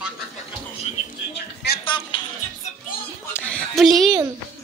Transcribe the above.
Так, это уже не птенчик. Это птица. Блін.